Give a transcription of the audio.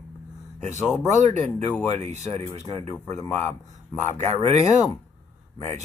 His little brother didn't do what he said he was going to do for the mob. Mob got rid of him. Imagine.